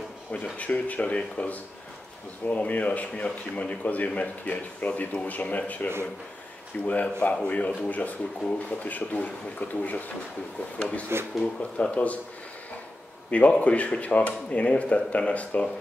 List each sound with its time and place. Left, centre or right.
0.3 s speech: left
6.9 s speech: left
13.3 s speech: left